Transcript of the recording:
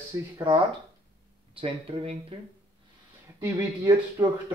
Grad, Zentriwinkel, dividiert durch